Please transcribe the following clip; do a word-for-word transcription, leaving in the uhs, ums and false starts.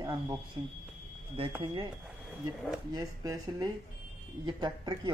Unboxing देखेंगे। ये ये स्पेशली ये ट्रैक्टर की।